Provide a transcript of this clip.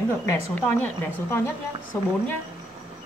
Được, để số to nhất, để số to nhất nhé, số 4 nhé.